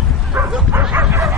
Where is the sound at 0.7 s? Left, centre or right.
Right.